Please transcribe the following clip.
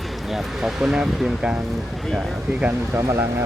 เนี่ยครับขอบคุณนะครับทีมการ พี่กันจอมพลังนะครับ